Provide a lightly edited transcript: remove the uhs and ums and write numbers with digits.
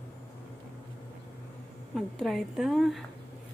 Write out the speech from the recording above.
Mag-try ta.